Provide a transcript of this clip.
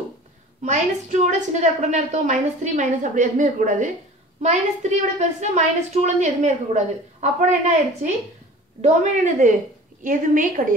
Minus டூவோட சின்னதாக இருக்கணும்னு அர்த்தம். -3 மைனஸ் அப்படி எதுவுமே இருக்கக்கூடாது. -3யோட பெருசுனா -2லேருந்து எதுவுமே இருக்கக்கூடாது. அப்புறம் என்ன ஆயிடுச்சு? டொமைன் என்னது? எதுவுமே கிடையாது.